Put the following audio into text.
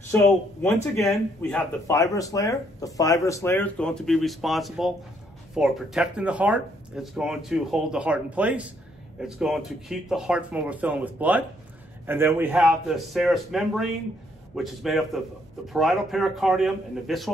So once again, we have the fibrous layer. The fibrous layer is going to be responsible for protecting the heart. It's going to hold the heart in place. It's going to keep the heart from overfilling with blood. And then we have the serous membrane, which is made up of the parietal pericardium and the visceral